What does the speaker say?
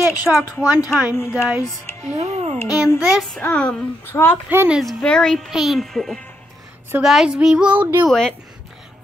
Get shocked one time, guys. No. And this shock pen is very painful. So guys, we will do it.